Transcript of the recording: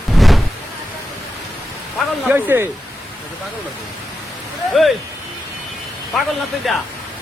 পাগল না? কি হয়েছে? এই পাগল না তুই?